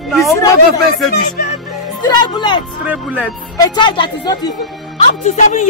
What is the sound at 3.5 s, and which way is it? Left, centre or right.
A woman's voice, centre.